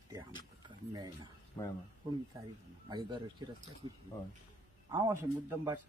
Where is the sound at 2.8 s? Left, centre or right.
Centre.